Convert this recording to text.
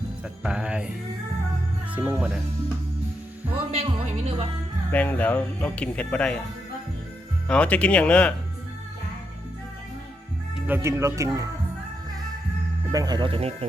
จัดไป ซิมึงมานะ โอ้แบ่งหมูให้มีเนื้อปะ แบ่งแล้วเรากินเผ็ดบ่ได้อะ เอาจะกินอย่างเนื้อ เรากิน แบ่งให้เราตัวนี้นึง.